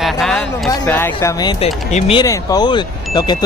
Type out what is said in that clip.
Ajá, exactamente. Y miren, Paul, lo que tú